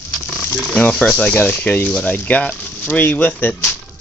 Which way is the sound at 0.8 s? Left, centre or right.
Centre.